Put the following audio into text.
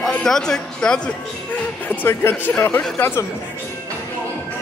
That's a good joke. That's a.